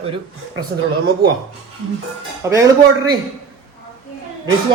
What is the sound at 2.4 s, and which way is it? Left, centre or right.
Speech, centre.